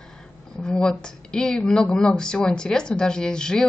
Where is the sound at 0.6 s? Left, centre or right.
Centre.